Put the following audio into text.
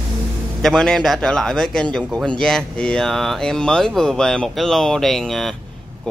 Chào mừng em đã trở lại với kênh Dụng cụ Hình Gia. Thì em mới vừa về một cái lô đèn.